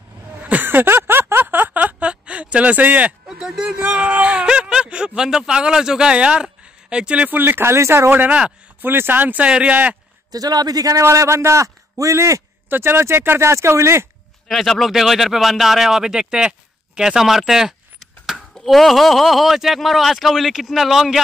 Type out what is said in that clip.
चलो सही है। बंदा पागल हो चुका है यार। एक्चुअली फुल्ली खाली सा रोड है ना, फुल्ली शांत सा एरिया है। तो चलो अभी दिखाने वाला है बंदा व्हीली, तो चलो चेक करते हैं आज का व्हीली। गाइस आप लोग देखो इधर पे बंदा आ रहा है, अभी देखते हैं कैसा मारते हैं। ओ हो, चेक मारो आज का व्हीली कितना लॉन्ग गया।